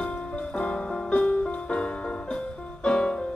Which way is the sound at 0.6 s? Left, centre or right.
Left.